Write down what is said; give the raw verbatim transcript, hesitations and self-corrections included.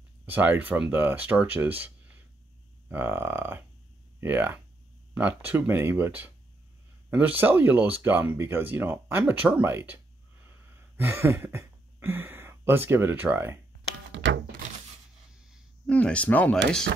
Aside from the starches. Uh, yeah, not too many, but... And there's cellulose gum because, you know, I'm a termite. Let's give it a try. Mm, they smell nice.